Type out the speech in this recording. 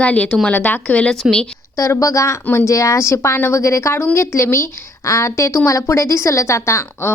झाली आहे, तुम्हाला दाखवेलच मी. तर बघा, म्हणजे असे पानं वगैरे काढून घेतले मी, ते तुम्हाला पुढे दिसेलच आता.